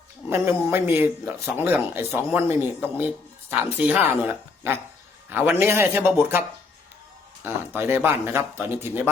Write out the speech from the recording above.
ไม่มีสองเรื่องไอ้สองม้วนไม่มีต้องมีสามสี่ห้านู่นนะวันนี้ให้เทพบุตรครับ ต่อยในบ้านนะครับต่อยในถิ่นในบ้าน